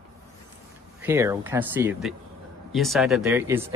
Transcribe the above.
Here we can see the inside there is